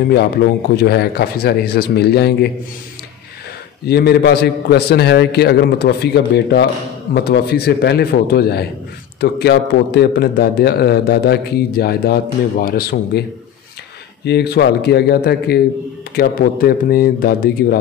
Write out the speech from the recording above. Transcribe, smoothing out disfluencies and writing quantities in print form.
भी आप लोगों को जो है काफ़ी सारे हिस्से मिल जाएंगे। ये मेरे पास एक क्वेश्चन है कि अगर मुतवफ़ी का बेटा मुतवफ़ी से पहले फ़ौत हो जाए तो क्या पोते अपने दादा की जायदाद में वारिस होंगे? ये एक सवाल किया गया था कि क्या पोते अपने दादे की।